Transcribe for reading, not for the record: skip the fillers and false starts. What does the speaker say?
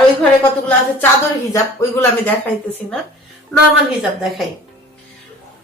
ওই ঘরে কতগুলো আছে চাদর হিজাব, ওইগুলো আমি দেখাইতেছি না, নর্মাল হিজাব দেখাই।